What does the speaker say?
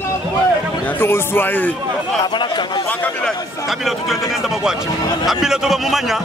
Tokozwa ye. Kabila, Kabila tutuende nenda bakwachi. Kabila tobamumanya.